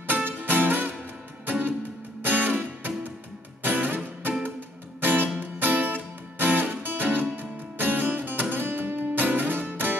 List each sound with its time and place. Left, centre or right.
0.4 s music: right